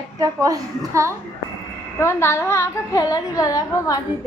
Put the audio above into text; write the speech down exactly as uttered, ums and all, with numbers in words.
একটা কথা, তোমার দাদা ভাই আমাকে ফেলে দিল দেখো মাটিতে।